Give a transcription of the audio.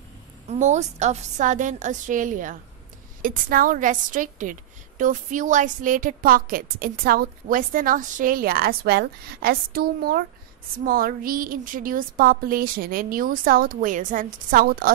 most of southern Australia. It's now restricted to a few isolated pockets in southwestern Australia, as well as two more small reintroduced populations in New South Wales and South